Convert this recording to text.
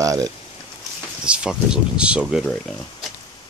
At it. This fucker's looking so good right now.